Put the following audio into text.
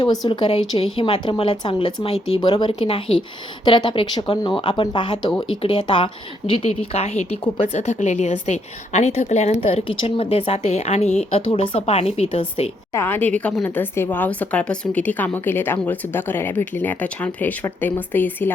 वसूल करायचे हे मात्र मला चांगलंच माहिती, बरोबर की नाही? तर आता प्रेक्षकांनो, आपण पाहतो इकडे आता जी देविका आहे ती खूपच थकलेली असते आणि थकल्यानंतर किचनमध्ये जाते आणि थोडंसं पाणी पित असते. आता देविका म्हणत असते, वाव, सकाळपासून किती कामं केलेत, आंघोळसुद्धा करायला भेटली नाही, आता छान फ्रेश वाटते, मस्त AC.